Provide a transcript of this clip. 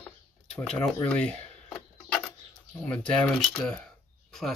Too much. I don't want to damage the plastic.